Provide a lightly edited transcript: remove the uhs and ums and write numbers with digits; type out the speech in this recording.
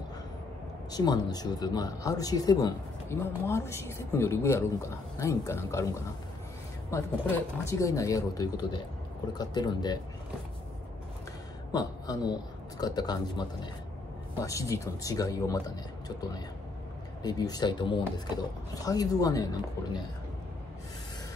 シマノのシューズ、まあ RC7、今も RC7 より上あるんかな、9かなんかあるんかな。まあでもこれ間違いないやろということで、これ買ってるんで、まあ、使った感じまたね、まあ指示との違いをまたね、ちょっとね、レビューしたいと思うんですけど、サイズがね、なんかこれね、